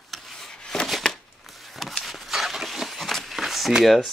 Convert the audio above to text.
CS.